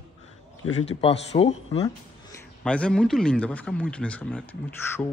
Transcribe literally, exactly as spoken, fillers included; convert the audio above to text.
Que a gente passou, né? Mas é muito linda, vai ficar muito linda essa caminhonete, muito show.